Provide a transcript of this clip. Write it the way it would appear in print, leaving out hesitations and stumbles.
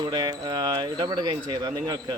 ഇടപെടുകയും ചെയ്ത നിങ്ങൾക്ക്.